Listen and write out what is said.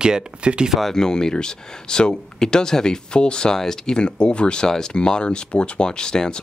get 55 millimeters. So it does have a full-sized, even oversized modern sports watch stance.